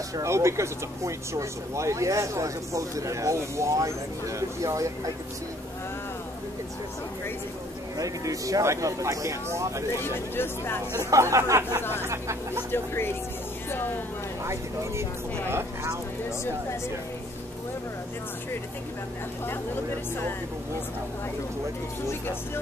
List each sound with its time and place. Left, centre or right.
0.1 s speech: right
8.0 s speech: right
10.0 s speech: left
11.1 s speech: right
12.7 s speech: left
14.4 s speech: right
15.5 s a sound: right